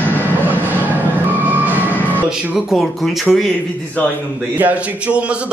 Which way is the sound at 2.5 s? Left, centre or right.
Centre.